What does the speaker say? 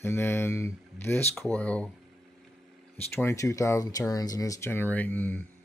And then this coil is 22,000 turns and it's generating